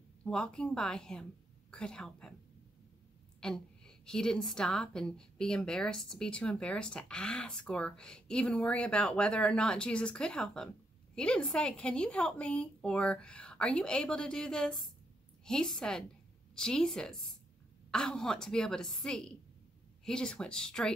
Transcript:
walking by him could help him. And he didn't stop and be too embarrassed to ask or even worry about whether or not Jesus could help him. He didn't say, "Can you help me?" or "Are you able to do this?" He said, "Jesus, I want to be able to see." He just went straight